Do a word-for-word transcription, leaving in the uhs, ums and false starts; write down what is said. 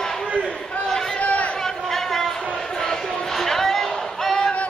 Shame on